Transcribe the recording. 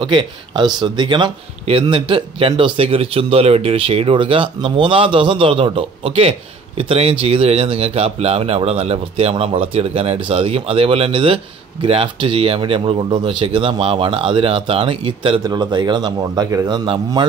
Okay, അത് ശ്രദ്ധിക്കണം. എന്നിട്ട് 2 ദിവസത്തേക്ക് ഒരു ചുന്തോല വെട്ടി ഒരു ഷെയ്ഡ് കൊടുക്കുക. മൂന്നാം ദിവസം തുറന്നു വിട്ടോ. ഓക്കെ, ഇത്രയും ചെയ്ത് കഴിഞ്ഞാൽ നിങ്ങൾക്ക് ആ പ്ലാവിനെ അവിടെ നല്ല വൃത്തിയാവണം വളർത്തിയെടുക്കാനായിട്ട് സാധിക്കും. അതേപോലെ തന്നെ ഇത് ഗ്രാഫ്റ്റ് ചെയ്യാൻ വേണ്ടി നമ്മൾ കൊണ്ടുവന്ന് വെച്ചേക്കുന്ന മാവാണ്. അതിനകത്താണ് ഇത്തരത്തിലുള്ള തൈകൾ നമ്മൾ ഉണ്ടാക്കിയെടുക്കുന്നത്. നമ്മൾ